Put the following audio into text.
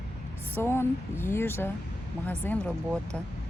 Сон, їжа, магазин, робота.